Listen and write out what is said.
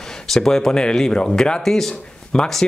Se puede poner el libro gratis, máximo.